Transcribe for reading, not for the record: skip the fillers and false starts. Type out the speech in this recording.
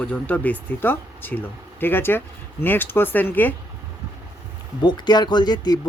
পর্যন্ত বিস্তৃত ছিল। ঠিক আছে, নেক্সট কোশ্চেন কি? বখতিয়ার খলজি।